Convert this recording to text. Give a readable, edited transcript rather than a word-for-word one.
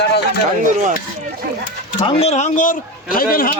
হাঙ্গর মাছ। হাঙ্গর হাঙ্গর খাইবেন।